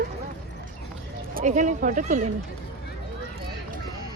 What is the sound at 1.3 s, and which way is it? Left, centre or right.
Speech, right.